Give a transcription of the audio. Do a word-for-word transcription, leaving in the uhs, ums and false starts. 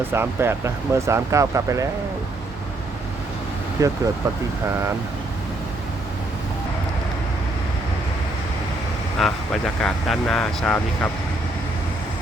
สามแปดนะเบอร์สามเก้ากลับไปแล้ว เพื่อเกิดปาฏิหาริย์ อ่ะบรรยากาศด้านหน้าเช้านี้ครับ